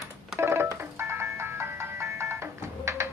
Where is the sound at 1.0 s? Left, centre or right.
Right.